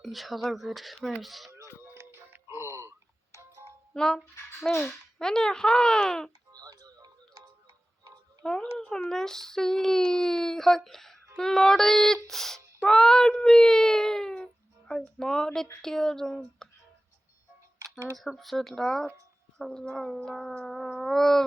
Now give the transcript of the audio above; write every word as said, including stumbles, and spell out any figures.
İnşallah görüşmeyiz. Lan ne? Beni ha. Oh, Messi. Hay Marit. Barbie. Ay Marit diyordum. Nasıl lan? Allah Allah.